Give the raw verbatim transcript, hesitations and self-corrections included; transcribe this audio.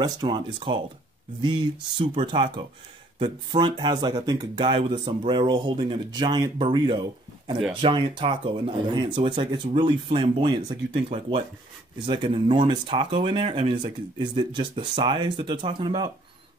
Restaurant is called The Super Taco. The front has, like, I think a guy with a sombrero holding a giant burrito and a Yeah. giant taco in the other hand. So it's like, it's really flamboyant. It's like you think, like, what? Is like an enormous taco in there? I mean, it's like, is it just the size that they're talking about?